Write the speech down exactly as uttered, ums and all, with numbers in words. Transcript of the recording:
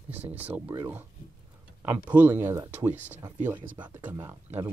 This thing is so brittle. I'm pulling as I twist. I feel like it's about to come out. I've been